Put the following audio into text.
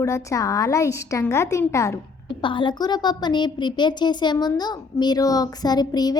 కూడా చాలా ఇష్టంగా తింటారు. ఈ పాలకూర పప్పుని ప్రిపేర్ చేసే ముందు మీరు ఒకసారి ప్రీవియస్.